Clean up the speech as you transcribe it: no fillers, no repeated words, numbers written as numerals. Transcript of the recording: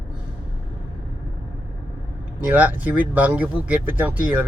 นี่ละชีวิตบังอยู่ภูเก็ตเป็นจั่งซี้ล่ะ